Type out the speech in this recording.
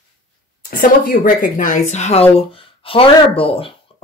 Some of you recognize how horrible